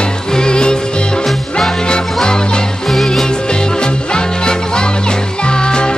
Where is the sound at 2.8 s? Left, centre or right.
Centre.